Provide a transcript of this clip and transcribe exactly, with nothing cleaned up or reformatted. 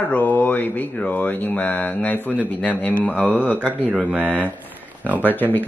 Rồi, biết rồi, nhưng mà ngày phụ nữ Việt Nam em ở cách ly rồi mà. Oppa chuẩn bị.